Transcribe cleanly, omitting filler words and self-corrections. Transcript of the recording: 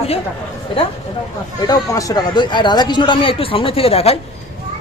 এটাও 500 টাকা। তো আর রাধাকৃষ্ণটা আমি একটু সামনে থেকে দেখাই।